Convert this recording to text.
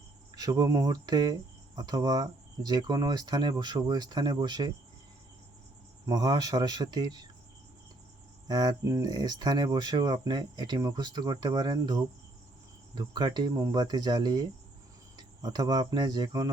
শুভ মুহূর্তে অথবা যে কোনো স্থানে, শুভ স্থানে বসে, মহা সরস্বতীর স্থানে বসেও আপনি এটি মুখস্থ করতে পারেন। ধূপকাঠি মোমবাতি জ্বালিয়ে, অথবা আপনি যে কোনো।